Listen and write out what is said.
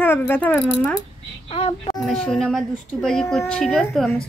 ব্যথা পাবে মাম্মা। আমার সোনামা দুষ্টুবাজি করছিল, তো আমার।